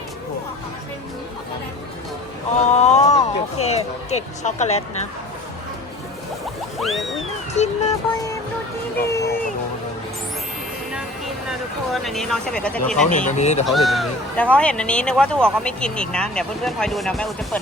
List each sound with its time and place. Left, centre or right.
2.7 s music: centre
6.7 s music: centre
7.5 s music: centre
9.0 s a sound: centre
11.9 s speech: centre
13.1 s music: left
13.7 s speech: centre